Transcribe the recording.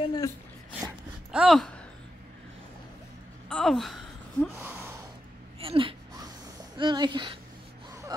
Goodness. Oh. Oh. And then I.